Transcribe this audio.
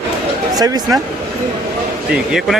26 ना? ठीक. 19.